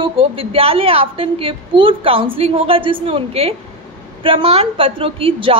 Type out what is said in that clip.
को विद्यालय आवंटन के पूर्व काउंसलिंग होगा, जिसमें उनके प्रमाण पत्रों की